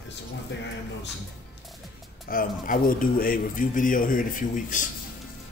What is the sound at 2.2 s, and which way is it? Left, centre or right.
Speech, left.